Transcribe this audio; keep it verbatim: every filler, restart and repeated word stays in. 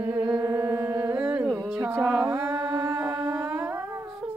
Cho.